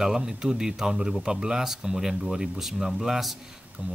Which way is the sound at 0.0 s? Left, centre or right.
Centre.